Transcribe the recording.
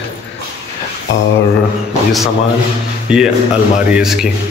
और ये सामान, ये अलमारी है इसकी।